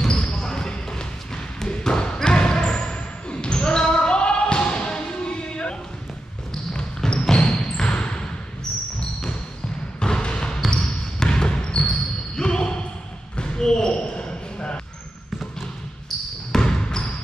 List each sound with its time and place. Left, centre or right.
0.1 s basketball bounce: left
7.1 s basketball bounce: left
9.9 s basketball bounce: left
16.5 s basketball bounce: centre